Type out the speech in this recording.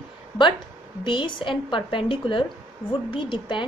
But base and perpendicular would be depend.